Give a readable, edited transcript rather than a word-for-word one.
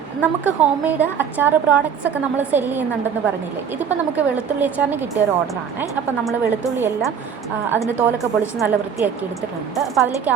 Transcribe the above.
നമുക്ക് home made അച്ചാർ products ഒക്കെ നമ്മൾ സെല്ല് ചെയ്യുന്നുണ്ടെന്ന് പറഞ്ഞില്ലേ. ഇതിപ്പോൾ നമുക്ക് വെളുത്തുള്ളി അച്ചാറിന് കിട്ടിയ ഒരു ഓർഡറാണ്. അപ്പോൾ നമ്മൾ വെളുത്തുള്ളിയെല്ലാം അതിന്റെ തോലൊക്കെ പൊളിച്ച് നല്ല വൃത്തിയാക്കി എടുത്തിട്ടുണ്ട്. അപ്പോൾ അതിലേക്ക്